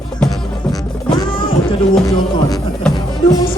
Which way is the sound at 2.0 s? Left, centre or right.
Centre.